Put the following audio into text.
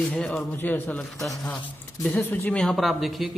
है और मुझे ऐसा लगता है, हाँ, विषय सूची में यहाँ पर आप देखिए कि।